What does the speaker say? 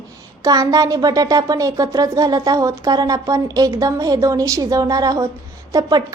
कांदा आणि बटाटा आपण एकत्रच घालत आहोत, कारण आपण एकदम हे दोन्ही शिजवणार आहोत, तर पटकन.